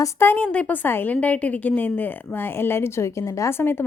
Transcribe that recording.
മസ്താനി എന്താ ഇപ്പോൾ സൈലന്റ് ആയിട്ടിരിക്കുന്നതെന്ന് എല്ലാവരും ചോദിക്കുന്നുണ്ട്. ആ സമയത്ത്.